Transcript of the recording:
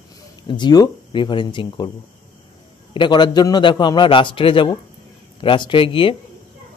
Jio referencing করব। এটা করার জন্য দেখো আমরা রাস্টারে যাব, রাস্টারে গিয়ে